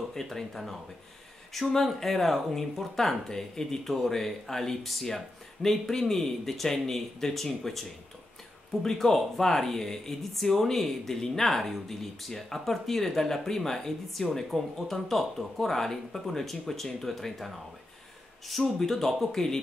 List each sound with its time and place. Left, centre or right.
0.1 s speech: centre
8.8 s speech: centre
18.8 s speech: centre